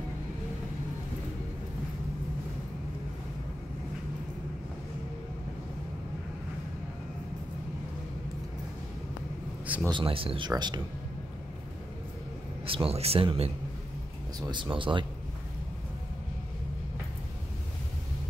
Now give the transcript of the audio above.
Smells nice in this restroom. It smells like cinnamon. That's what it smells like.